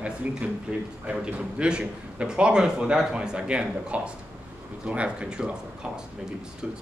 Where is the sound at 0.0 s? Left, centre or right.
Right.